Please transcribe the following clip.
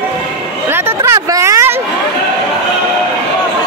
Wala to travel?